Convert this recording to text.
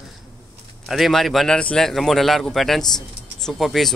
அதே மாதிரி பனாரஸில் ரொம்ப நல்லாயிருக்கும் patterns, super piece.